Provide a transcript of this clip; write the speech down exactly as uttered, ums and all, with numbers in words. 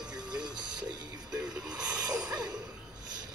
Will save their little souls.